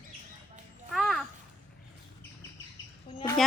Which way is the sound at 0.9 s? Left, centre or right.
Centre.